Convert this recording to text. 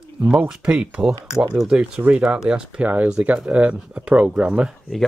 Most people, what they'll do to read out the SPI is they get a programmer. You get